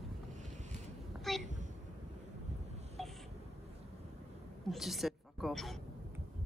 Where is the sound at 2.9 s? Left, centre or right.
Centre.